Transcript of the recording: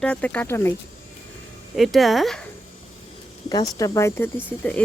এটাতে কাটা নেই, এটা গাছটা বাইতে দিছি তো।